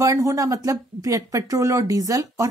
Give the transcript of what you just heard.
Burn होना मतलब petrol और डीजल और।